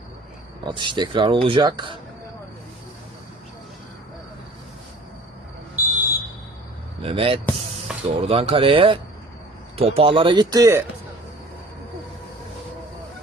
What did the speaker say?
Atış tekrar olacak. Mehmet doğrudan kaleye. Top ağlara gitti.